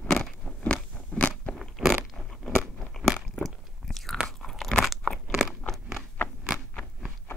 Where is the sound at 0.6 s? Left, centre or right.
Left.